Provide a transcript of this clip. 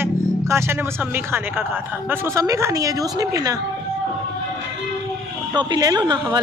काशा ने मौसमी खाने का कहा था, बस मौसमी खानी है, जूस नहीं पीना। टोपी ले लो ना, हवा।